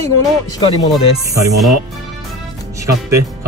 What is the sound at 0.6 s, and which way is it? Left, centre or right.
Speech, centre.